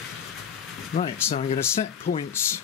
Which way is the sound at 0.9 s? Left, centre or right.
Centre.